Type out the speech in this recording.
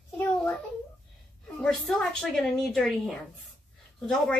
You know what? We're still actually going to need dirty hands. So don't worry.